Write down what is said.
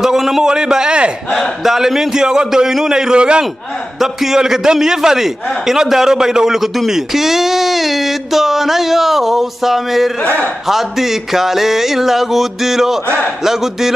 Dogognimo waliba ee daalimiintii oga doynuunay roogan dabkiiyoolka damiye fadi ino daaro baydhowlika dumiye. Kii doonayow samir, haddii kale in lagu dilo.